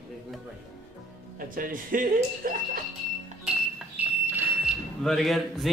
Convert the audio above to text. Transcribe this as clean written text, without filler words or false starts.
अच्छा जी, बर्गर।